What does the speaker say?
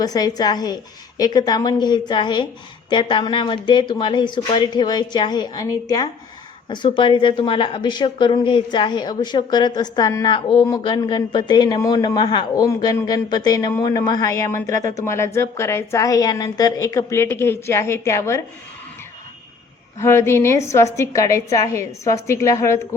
बसायचं आहे. एक तामण घ्यायचं आहे. त्या तामणामध्ये तुम्हाला ही सुपारी ठेवायची आहे आणि त्या सुपारीचा तुम्हाला अभिषेक करून घ्यायचा आहे. अभिषेक करत असताना ओम गण गणपते नमो नमः, ओम गण गणपते नमो नमः या मंत्राचा तुम्हाला जप करायचा आहे. यानंतर एक प्लेट घ्यायची आहे, त्यावर हळदीने स्वास्तिक काढायचं आहे. स्वास्तिकला हळद.